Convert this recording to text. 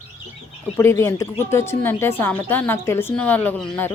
ఇప్పుడు ఇది ఎందుకు గుర్తొచ్చిందంటే సామెత, నాకు తెలిసిన వాళ్ళు ఒకరు ఉన్నారు.